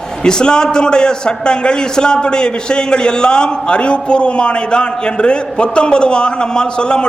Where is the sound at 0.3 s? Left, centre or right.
Centre.